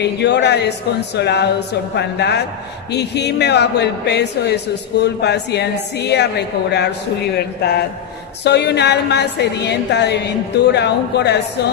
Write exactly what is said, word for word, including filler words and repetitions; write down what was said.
Llora desconsolado su orfandad y gime bajo el peso de sus culpas y ansía recobrar su libertad. Soy un alma sedienta de ventura, un corazón.